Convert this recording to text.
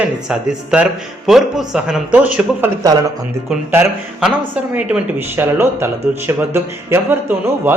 సాధిస్తారు. ఓర్పు సహనంతో శుభ ఫలితాలను అందుకుంటారు. అనవసరమైనటువంటి విషయాలలో తలదూర్చవద్దు. ఎవరితోనూ.